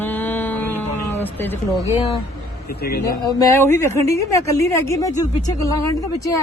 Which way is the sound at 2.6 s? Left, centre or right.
Left.